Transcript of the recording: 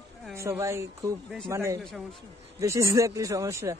সবাই খুব মানে বেশি থাকলে সমস্যা।